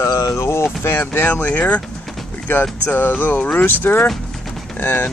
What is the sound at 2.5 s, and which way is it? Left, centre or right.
Speech, left.